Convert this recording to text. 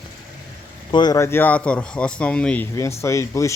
Той радіатор основний, він стоїть ближче.